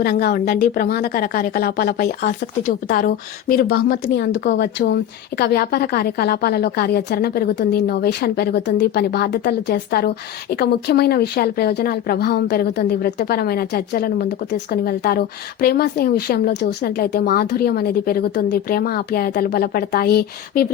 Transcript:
దూరంగా ఉండండి. ప్రమాదకర కార్యకలాపాలపై ఆసక్తి చూపుతారు. మీరు బహుమతిని అందుకోవచ్చు. ఇక వ్యాపార కార్యకలాపాలలో కార్యాచరణ పెరుగుతుంది. ఇన్నోవేషన్ పెరుగుతుంది. పని బాధ్యతలు చేస్తారు. ఇక ముఖ్యమైన విషయాల ప్రయోజనాల ప్రభావం పెరుగుతుంది. వృత్తిపరమైన చర్చలను ముందుకు తీసుకుని వెళ్తారు. ప్రేమ స్నేహం విషయంలో చూసినట్లయితే మాధుర్యం అనేది పెరుగుతుంది. ప్రేమ ఆప్యాయతలు బలపడతాయి. మీ